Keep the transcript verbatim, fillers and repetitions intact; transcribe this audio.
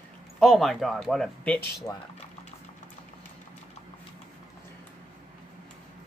Oh my god, what a bitch slap.